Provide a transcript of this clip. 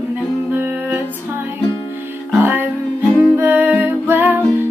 Remember a time, I remember it well.